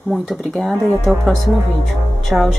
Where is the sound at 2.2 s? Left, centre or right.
Centre.